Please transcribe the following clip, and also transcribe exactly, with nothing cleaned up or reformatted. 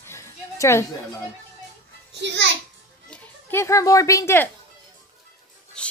Charlie. She's like, Give her more bean dip.